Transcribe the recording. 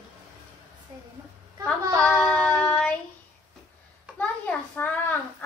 Kanpai. Maria-san.